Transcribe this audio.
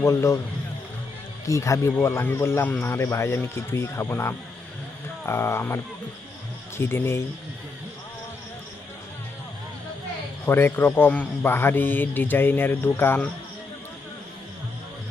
বলল, কি খাবি বল? আমি বললাম, না রে ভাই, আমি কিছুই খাবো না, আমার খিদে নেই। হরেক রকম বাহারি ডিজাইনের দোকান।